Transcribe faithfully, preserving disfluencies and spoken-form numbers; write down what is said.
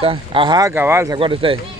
Ajá, cabal, ¿se acuerda usted?